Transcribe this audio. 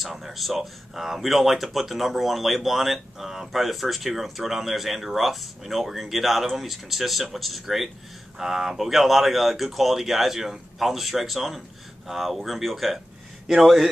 On there. So we don't like to put the number one label on it. Probably the first kid we're going to throw down there is Andrew Ruff. We know what we're going to get out of him. He's consistent, which is great. But we got a lot of good quality guys. We're going to pound the strike zone, and we're going to be okay. You know,